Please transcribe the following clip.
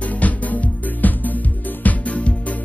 (no speech)